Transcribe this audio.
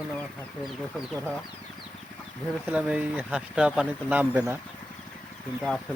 আমার হাঁসের গোসল করা। ভেবেছিলাম এই হাঁসটা পানিতে নামবে না, কিন্তু আসলে।